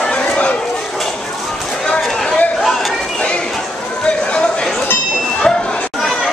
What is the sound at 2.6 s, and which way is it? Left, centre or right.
Chatter, centre.